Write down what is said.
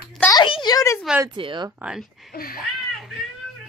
Oh, he showed his phone too. On. Wow, dude.